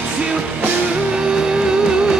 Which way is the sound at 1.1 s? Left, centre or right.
Centre.